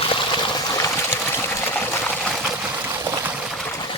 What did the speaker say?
(no speech)